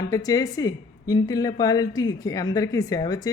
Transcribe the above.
వంట చేసి ఇంటిల్ల పాలిటి అందరికీ సేవ చేసి.